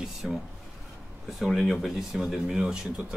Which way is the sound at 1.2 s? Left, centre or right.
Centre.